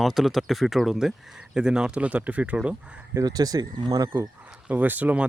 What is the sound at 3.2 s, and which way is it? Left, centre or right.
Speech, right.